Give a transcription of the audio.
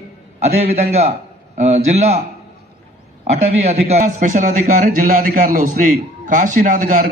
అదేవిధంగా జిల్లా అటవీ అధికారి, స్పెషల్ అధికారి, జిల్లా అధికారులు శ్రీ కాశీనాథ్ గారు.